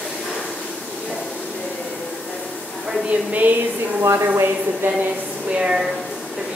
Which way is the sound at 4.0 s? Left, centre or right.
Right.